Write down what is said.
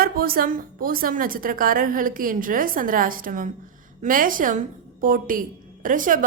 பூசம் பூசம் நட்சத்திரக்காரர்களுக்கு இன்று சந்திராஷ்டமம். மேஷம் போட்டி. ரிஷபம்.